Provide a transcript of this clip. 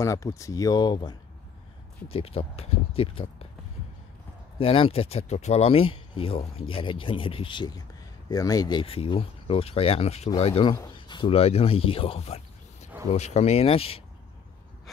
Van a puci, jó van. Tip-top, tip-top. De nem tetszett ott valami. Jó van, gyere, gyönyörűségem. Ő a Mayday fiú, Lóska János tulajdona, jó van. Lóska Ménes.